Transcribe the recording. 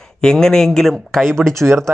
എങ്ങനെയെങ്കിലും കൈപിടിച്ചുയർത്താൻ.